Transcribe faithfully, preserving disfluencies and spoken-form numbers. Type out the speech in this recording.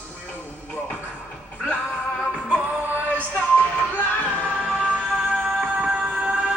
Will rock. Blind boys don't lie.